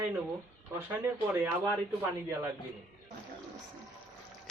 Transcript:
নেবো। কষানোর পরে আবার একটু পানি দেওয়া লাগবে।